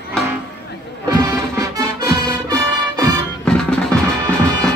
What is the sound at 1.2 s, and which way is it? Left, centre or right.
Music, centre.